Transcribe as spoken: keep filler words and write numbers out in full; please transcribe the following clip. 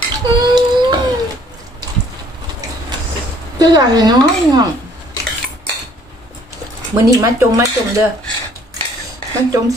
จะอยากเห็นน้องน้อง มื้อนี้มาจมมาจมเด้อ มาจม